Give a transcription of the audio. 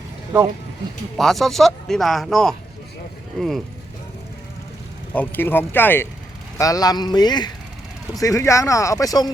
เนาะ ป๋าสดๆ นี่นะเนาะ ของกิ๋นของใจ๊ กะหล่ำมี ทุกสิ่งทุกอย่างเนาะ เอาไปส่ง